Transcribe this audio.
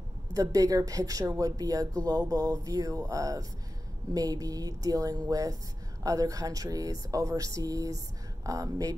The bigger picture would be a global view of maybe dealing with other countries overseas, maybe.